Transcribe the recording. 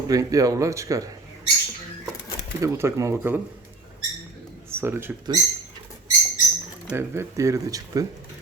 Renkli yavrular çıkar. Bir de bu takıma bakalım. Sarı çıktı. Evet, diğeri de çıktı.